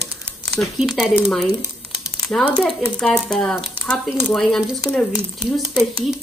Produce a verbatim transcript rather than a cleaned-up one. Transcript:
So keep that in mind. Now that I've got the popping going, I'm just gonna reduce the heat.